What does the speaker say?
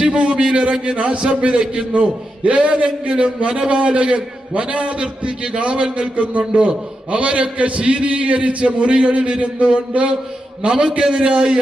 ഭൂമിയിൽ ഇറങ്ങി നാശം വിതയ്ക്കുന്നു. ഏതെങ്കിലും വനപാലകൻ വനാതിർത്തിക്ക് കാവൽ നിൽക്കുന്നുണ്ടോ? അവരൊക്കെ ശീതീകരിച്ച മുറികളിൽ ഇരുന്നുകൊണ്ട് നമുക്കെതിരായി.